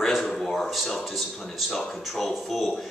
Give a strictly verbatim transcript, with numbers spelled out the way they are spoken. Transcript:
Reservoir of self-discipline and self-control full.